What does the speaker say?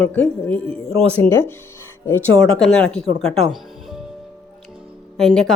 നമുക്ക് ഈ റോസിന്റെ ചോടൊക്കെ ഒന്ന് ഇളക്കി കൊടുക്കാം കേട്ടോ. അതിന്റെ.